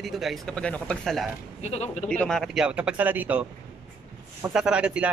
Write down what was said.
Dito guys, kapag ano, kapag sala, dito mga katigyawat, kapag sala dito, magsasara agad sila.